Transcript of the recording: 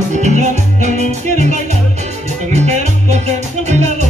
Muchachas no quieren bailar y están esperando hacerse el bailador.